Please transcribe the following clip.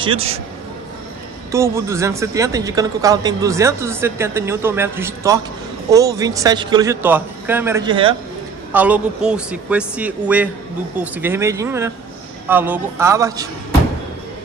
Turbo 270, indicando que o carro tem 270 Nm de torque ou 27 kg de torque. Câmera de ré, a logo Pulse com esse UE do Pulse vermelhinho, né? A logo Abarth.